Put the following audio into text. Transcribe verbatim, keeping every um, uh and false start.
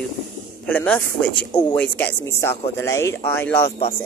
Plymouth, which always gets me stuck or delayed. I love buses.